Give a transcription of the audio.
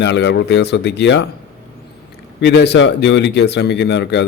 ആളുകൾ പ്രത്യേകം ശ്രദ്ധിക്കുക. വിദേശ ജോലിക്ക് ശ്രമിക്കുന്നവർക്ക്.